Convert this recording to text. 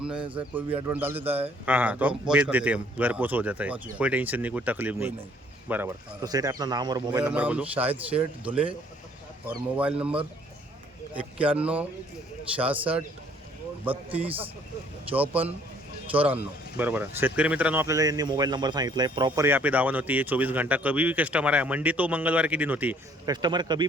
हमने से कोई भी एडवांस डाल देता है। हाँ, तो हम भेज देते हैं, हम घर पोच हो जाता है। पहुंच जाता। कोई टेंशन नहीं, कोई तकलीफ नहीं। कोई नहीं। बराबर. तो सेठ, अपना नाम और मोबाइल नंबर मेरा नाम बोलो. शाहिद सेठ धुले और मोबाइल नंबर 9166325494. बरोबर. शेतकरी मित्रांनो, आपल्याला यांनी मोबाईल नंबर सांगितला आहे. प्रॉपर यहाँ पे दावण होती है 24 घंटा. कभी भी कस्टमर है, मंडी तो मंगलवार के दिन होती, कस्टमर कभी.